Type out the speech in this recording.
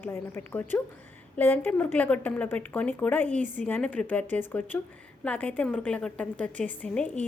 అయినా పెట్టుకోవచ్చు, లేదంటే మురుకుల గొట్టంలో పెట్టుకొని కూడా ఈజీగానే ప్రిపేర్ చేసుకోవచ్చు. నాకైతే మురుకుల గొట్టంతో చేస్తేనే.